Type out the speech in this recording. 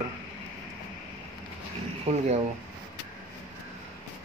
खुल गया वो।